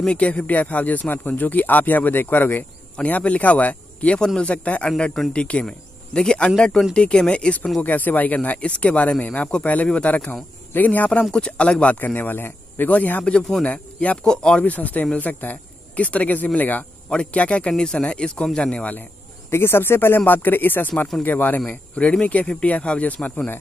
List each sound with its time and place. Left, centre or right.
0.2 s speech: left
3.0 s a man's voice: left
7.8 s speech: left
11.3 s speech: centre
13.2 s a man's voice: centre
14.6 s a man's voice: left
19.5 s speech: left